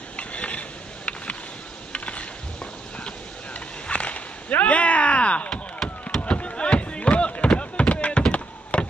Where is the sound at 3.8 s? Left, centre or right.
Left.